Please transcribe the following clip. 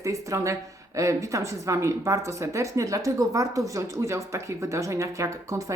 Tej strony witam się z Wami bardzo serdecznie. Dlaczego warto wziąć udział w takich wydarzeniach jak konferencja?